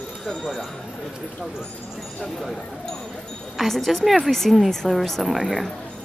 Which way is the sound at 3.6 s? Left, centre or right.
Centre.